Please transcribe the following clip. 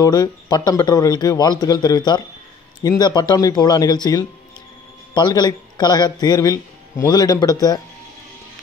பட்டம் பெற்றவர்களுக்கு வாழ்த்துக்கள் தெரிவித்தார். இந்த பட்டமளிப்பு விழா நிகழ்ச்சியில் பல்கலைக்கழக தேர்வில் முதலிடம் பிடித்த.